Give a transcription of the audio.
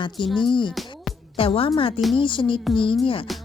ร์ตินี่ แต่ว่ามาร์ตินี่ชนิดนี้เนี่ย